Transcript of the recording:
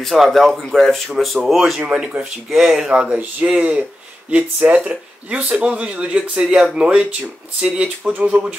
Sei lá, The Craft começou hoje, Minecraft Guerra, HG e etc. E o segundo vídeo do dia, que seria à noite, seria tipo de um jogo de